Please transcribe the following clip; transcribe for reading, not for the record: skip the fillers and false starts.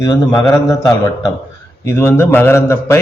இது வந்து மகரந்த தாள் வட்டம். இது வந்து மகரந்தப்பை.